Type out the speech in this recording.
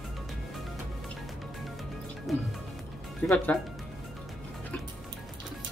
ঠিক আছে।